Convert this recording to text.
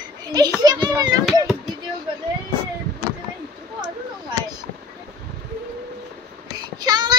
Video gode, hissu hobor no pai. Songo.